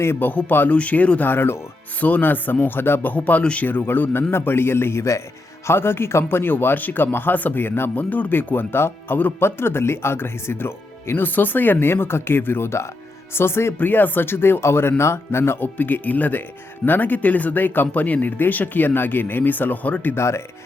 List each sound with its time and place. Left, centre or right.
0.0 s speech: left
0.3 s speech: left
1.3 s speech: left
2.0 s speech: left
3.7 s speech: left
5.6 s speech: left
13.7 s speech: left
20.1 s speech: left